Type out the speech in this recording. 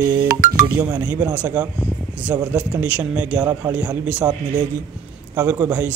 Video मैं नहीं बना सका। ज़बरदस्त कंडीशन में 11 फाड़ी हल भी साथ मिलेगी। अगर कोई भाई।